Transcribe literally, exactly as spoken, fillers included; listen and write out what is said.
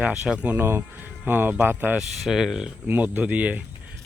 আসা কোনো বাতাসের মধ্য দিয়ে।